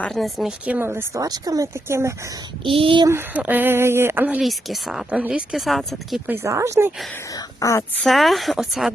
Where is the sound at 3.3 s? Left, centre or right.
Right.